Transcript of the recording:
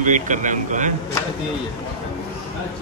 Wait कर रहे हैं उनको है। यही है।